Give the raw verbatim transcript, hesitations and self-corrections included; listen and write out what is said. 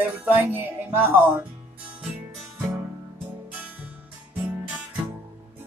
Everything in my heart.